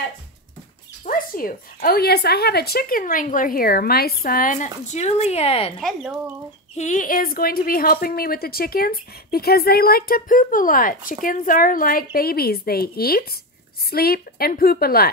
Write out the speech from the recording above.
Bless you. Oh yes, I have a chicken wrangler here. My son, Julian. Hello. He is going to be helping me with the chickens because they like to poop a lot. Chickens are like babies. They eat, sleep, and poop a lot.